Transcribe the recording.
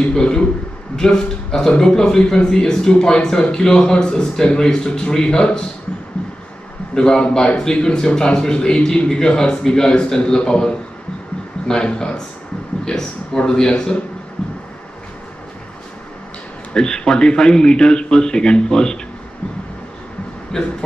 Equal to drift, so Doppler frequency is 2.7 kilohertz is 10 raised to 3 hertz divided by frequency of transmission is 18 gigahertz, giga is 10 to the power 9 hertz. Yes, what is the answer? It's 45 meters per second first. Yes,